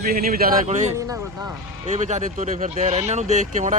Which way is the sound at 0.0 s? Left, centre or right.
Right.